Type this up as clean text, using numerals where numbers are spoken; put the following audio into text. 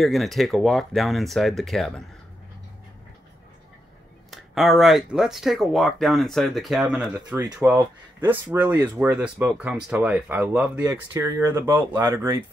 We're going to take a walk down inside the cabin. All right, let's take a walk down inside the cabin of the 312. This really is where this boat comes to life. I love the exterior of the boat. A lot of great